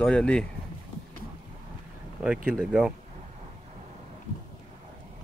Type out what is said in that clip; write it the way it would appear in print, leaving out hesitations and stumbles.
Olha ali. Olha que legal.